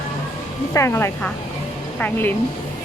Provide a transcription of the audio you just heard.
นี่แปรงอะไรคะ แปรงลิ้น